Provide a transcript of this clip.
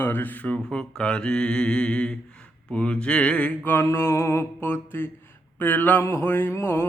শুভকারী। পূজে গণপতি পেলাম হৈম।